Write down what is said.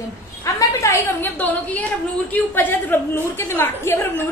अब मैं पिटाई करूंगी अब दोनों की। ये रबनूर की उपज है, रबनूर के दिमाग की है, रबनूर।